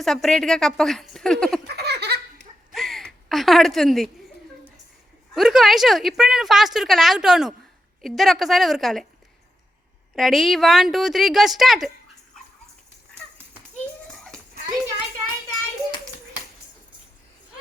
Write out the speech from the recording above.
సపరేట్గా కప్పగంతులు ఆడుతుంది. ఉరుకు వైషు, ఇప్పుడు నేను ఫాస్ట్ ఉరకాలి, ఆగుటోను. ఇద్దరు ఒక్కసారి ఉరకాలి. Ready, 1 2 3 go start.